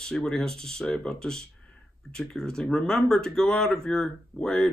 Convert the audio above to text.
See what he has to say about this particular thing. Remember to go out of your way.